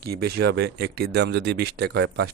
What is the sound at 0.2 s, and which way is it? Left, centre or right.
Speech, right.